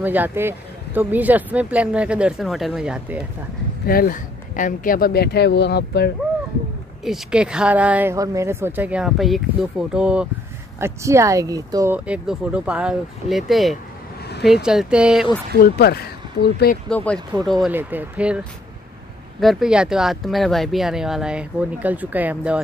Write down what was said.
में जाते तो बीच रास्ते में प्लान बनाकर दर्शन होटल में जाते हैं ऐसा। फिलहाल एम के यहाँ पर बैठा है, वो वहाँ पर इचके खा रहा है और मैंने सोचा कि यहाँ पर एक दो फ़ोटो अच्छी आएगी तो एक दो फ़ोटो लेते, फिर चलते उस पुल पर, पुल पे एक दो फ़ोटो लेते, फिर घर पे जाते हो। आज तो मेरा भाई भी आने वाला है, वो निकल चुका है अहमदाबाद।